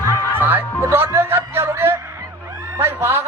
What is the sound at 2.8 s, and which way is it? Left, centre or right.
Speech, right.